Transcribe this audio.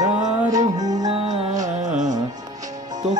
हुआ। तो।